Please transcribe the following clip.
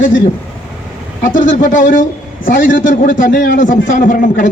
സാഹചര്യം, അത്തരത്തിൽപ്പെട്ട ഒരു സാഹചര്യത്തിൽ കൂടി തന്നെയാണ് സംസ്ഥാന ഭരണം കടന്നു.